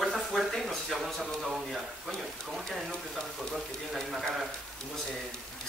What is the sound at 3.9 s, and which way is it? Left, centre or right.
Speech, centre.